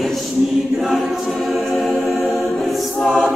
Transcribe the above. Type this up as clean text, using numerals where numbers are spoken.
Pieśni grajcie.